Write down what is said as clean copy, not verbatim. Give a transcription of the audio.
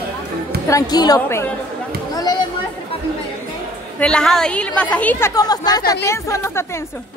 Tranquilo, Pe. No le demuestre, papi, ¿ok? Relajado. ¿Y el masajista cómo está? ¿Está tenso o no está tenso?